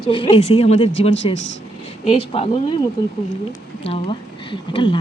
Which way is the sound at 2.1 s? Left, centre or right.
Left.